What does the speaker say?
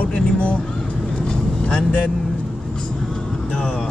Anymore. And then the